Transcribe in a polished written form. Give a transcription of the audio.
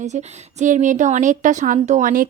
যে মেয়েটা অনেকটা শান্ত, অনেক।